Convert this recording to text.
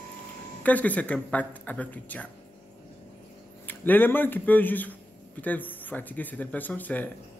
Qu'est-ce que c'est qu'un pacte avec le diable? L'élément qui peut juste peut-être fatiguer certaines personnes, c'est